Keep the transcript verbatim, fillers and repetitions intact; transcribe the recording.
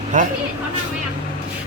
ฮะ พี่เห็นเขานั่งไหมอ่ะ